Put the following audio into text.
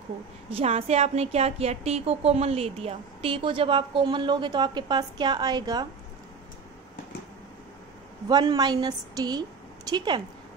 यहाँ से आपने क्या किया, टी को कॉमन ले दिया। टी को जब आप कॉमन लोगे तो आपके पास क्या आएगा, 1 माइनस टी, ठीक है।